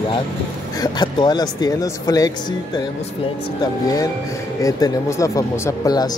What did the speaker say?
A todas las tiendas, Flexi, tenemos Flexi también, tenemos la famosa Plaza.